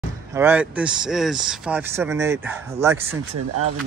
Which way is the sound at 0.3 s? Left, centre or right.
Centre.